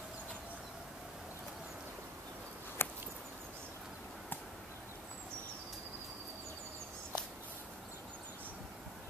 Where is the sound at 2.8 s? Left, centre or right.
Left.